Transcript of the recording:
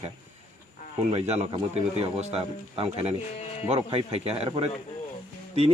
Phone bai jano kha mwtwi mwtwi obostha tam khainani. Borok phai phaikha, erpore tini.